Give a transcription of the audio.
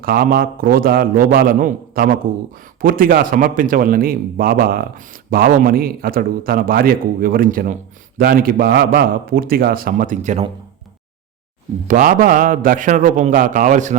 కామ, క్రోధ, లోభాలను తమకు పూర్తిగా సమర్పించవలనని బాబా భావమని అతడు తన భార్యకు వివరించెను. దానికి బాబా పూర్తిగా సమ్మతించెను. బాబా దక్షిణ రూపంగా కావలసిన